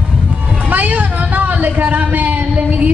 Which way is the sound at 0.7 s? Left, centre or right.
Right.